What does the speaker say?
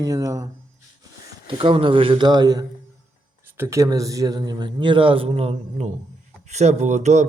Така вона виглядає з такими з'єднаннями. Ні разу воно, ну, все було добре.